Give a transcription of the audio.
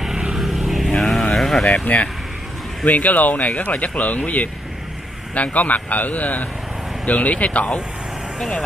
Rất là đẹp nha. Nguyên cái lô này rất là chất lượng quý vị. Đang có mặt ở đường Lý Thái Tổ. Cái này.